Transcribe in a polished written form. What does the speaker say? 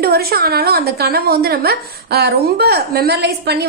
வருஷம் ஆனாலும் அந்த கனவை வந்து நம்ம ரொம்ப மெமரைஸ் பண்ணி.